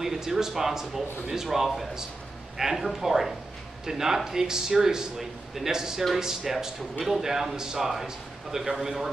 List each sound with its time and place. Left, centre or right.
0.0 s speech: centre